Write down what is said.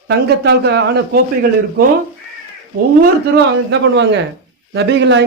தங்கத்தால் ஆன கோப்பைகள் இருக்கும். ஒவ்வொருத்தரும் என்ன பண்ணுவாங்க, நபிகள்.